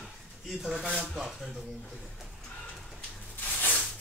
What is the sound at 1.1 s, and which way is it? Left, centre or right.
Speech, centre.